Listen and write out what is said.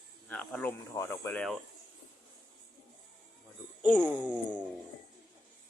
นะพัดลมถอดออกไปแล้ว มาดูโอ้